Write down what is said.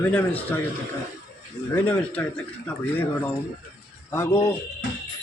Revenue minister ಆಗಿರ್ತಕ್ಕ Krishna Byregowda ಅವರು ಹಾಗೂ.